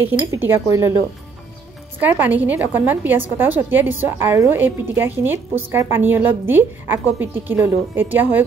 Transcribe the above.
এইখিনি পিটিকা কৰি ল'লোঁ। ফুচকাৰ পানীখিনিত অকণমান পিঁয়াজ কটাও ছটিয়াই দিছোঁ আৰু এই পিটিকাখিনিত ফুচকাৰ পানী অলপ দি আকৌ পিটিকি ল'লোঁ। এতিয়া হৈ।